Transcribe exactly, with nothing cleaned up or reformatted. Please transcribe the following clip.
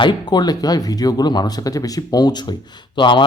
Hype করলে কী হয়, ভিডিওগুলো মানুষের কাছে বেশি পৌঁছয়। তো আমার।